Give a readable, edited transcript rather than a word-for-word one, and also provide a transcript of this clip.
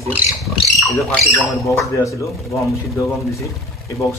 এই যে ফার্স্টে গমের বক্স দেওয়া ছিল, গম সিদ্ধ গম দিছি, এই বক্স।